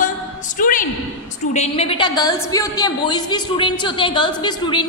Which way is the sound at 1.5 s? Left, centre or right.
Centre.